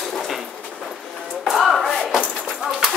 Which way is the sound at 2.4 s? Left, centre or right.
Centre.